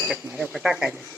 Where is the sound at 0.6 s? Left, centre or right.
Centre.